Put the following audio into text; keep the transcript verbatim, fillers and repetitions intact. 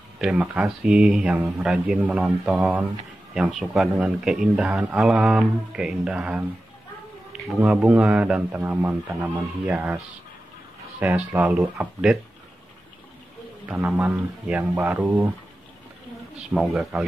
Terima kasih yang rajin menonton, yang suka dengan keindahan alam, keindahan bunga-bunga dan tanaman-tanaman hias. Saya selalu update tanaman yang baru. Semoga kalian